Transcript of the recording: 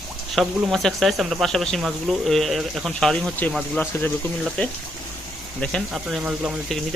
সবগুলো মাছ এক সাইজ। আমরা পাশাপাশি মাছগুলো এখন শাওয়ারিং হচ্ছে, এই মাছগুলো আজকে যাবে কুমিল্লাতে। দেখেন, আপনারা এই মাছগুলো আমাদের থেকে নিতে।